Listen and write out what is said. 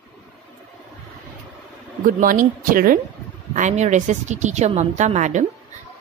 Good morning, children. I am your SST teacher Mamta Madam.